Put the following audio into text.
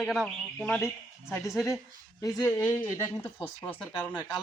কোনা দিক সাইডে সাইডে এই যে এটা কিন্তু ফসফরাসের কারণে। কালো।